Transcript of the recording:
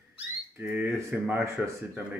Que esse macho assim também.